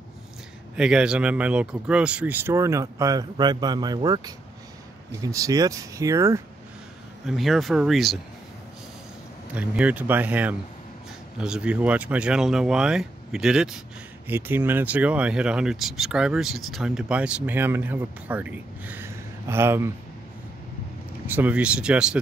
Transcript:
Hey guys, I'm at my local grocery store, right by my work. You can see it here. I'm here for a reason. I'm here to buy ham. Those of you who watch my channel know why. We did it 18 minutes ago. I hit 100 subscribers. It's time to buy some ham and have a party. Some of you suggested